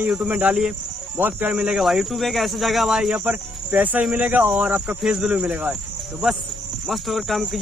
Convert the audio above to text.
YouTube में डालिए, बहुत प्यार मिलेगा भाई। यूट्यूब एक ऐसा जगह भाई, यहाँ पर पैसा भी मिलेगा और आपका फेस वैल्यू मिलेगा भाई। तो बस मस्त होकर काम कीजिए।